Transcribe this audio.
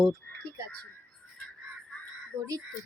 ঠিক আছে।